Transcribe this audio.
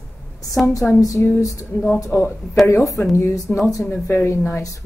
Sometimes used not, or very often used not in a very nice